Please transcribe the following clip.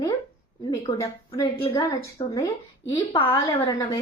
మీకు డెఫినెట్లీగా నచ్చుతుంది. ఈ పాలు ఎవరన్నా.